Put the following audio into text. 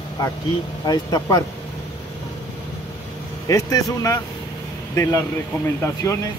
Aquí a esta parte. Esta es una de las recomendaciones.